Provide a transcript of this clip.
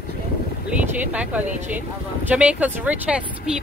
Leaching, Michael Leaching. Jamaica's richest people.